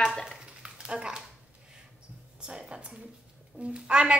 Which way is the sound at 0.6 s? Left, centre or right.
Right.